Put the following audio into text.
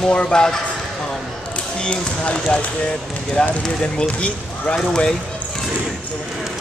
More about the teams and how you guys did, and then get out of here. Then we'll eat right away.